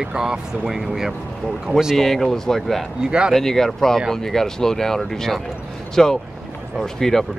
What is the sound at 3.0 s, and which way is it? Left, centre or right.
Speech, centre.